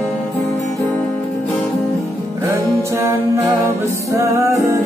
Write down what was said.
Rencana besar.